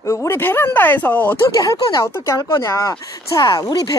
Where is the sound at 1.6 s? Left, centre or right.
Left.